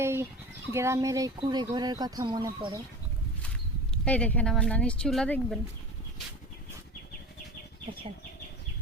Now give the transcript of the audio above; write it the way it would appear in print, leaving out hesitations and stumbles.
এই গ্রামের এই কুড়ে ঘরের কথা মনে পড়ে। এই দেখেন আমার নানির চুলা, দেখবেন, দেখেন।